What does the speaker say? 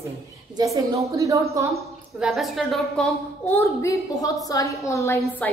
जैसे naukri.com, webster.com और भी बहुत सारी ऑनलाइन साइट।